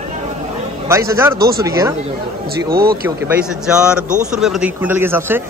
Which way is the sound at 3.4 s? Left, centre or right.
Centre.